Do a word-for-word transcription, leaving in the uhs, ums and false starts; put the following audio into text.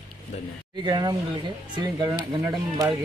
ಧನ್ಯವಾದ. ಶ್ರೀ ಗನ್ನಡಂ ಶ್ರೀ ಗನ್ನಡಂ ಬಾಳ್ಗೆ.